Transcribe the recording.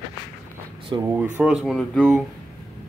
So what we first want to do